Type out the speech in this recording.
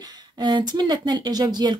نتمنى تنال الإعجاب ديالكم.